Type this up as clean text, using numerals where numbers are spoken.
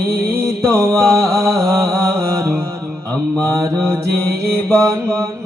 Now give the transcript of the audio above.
তো আর আমার জীবন।